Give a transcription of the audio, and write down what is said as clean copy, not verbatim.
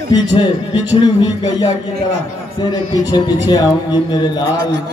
पीछे बिछड़ी हुई गैया की तरह तेरे पीछे पीछे आऊंगी मेरे लाल।